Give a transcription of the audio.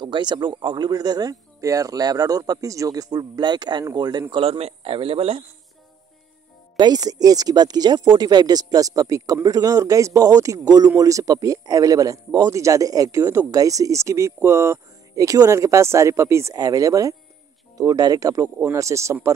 तो गाइस आप लोग अगली वीडियो देख रहे हैं pair Labrador puppies जो कि full black and golden colour में अवेलेबल है। गाइस एज की बात की जाए 45 days plus puppy complete हो गए और गाइस बहुत ही गोलू मोलू से पपी अवेलेबल है, बहुत ही ज़्यादा एक्टिव है। तो गाइस इसकी भी एक ही ओनर के पास सारे पपीज़ अवेलेबल है, तो डायरेक्ट आप लोग ओनर से संपर्क।